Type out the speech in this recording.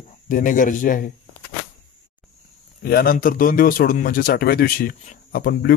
देणे गरजेचे आहे. यानंतर 2 दिवस सोडून म्हणजेच 8व्या दिवशी आपण ब्ल्यू.